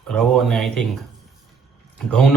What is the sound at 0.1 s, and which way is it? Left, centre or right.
Speech, centre.